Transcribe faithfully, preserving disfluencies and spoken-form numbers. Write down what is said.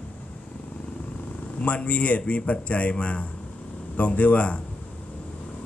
มันมีเหตุมีปัจจัยมา ตรงที่ว่า